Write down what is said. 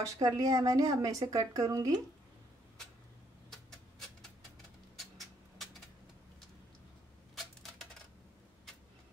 Wash कर लिया है मैंने, अब मैं इसे कट करूँगी।